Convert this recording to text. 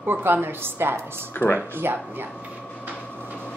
Work on their status. Correct. Yeah, yeah.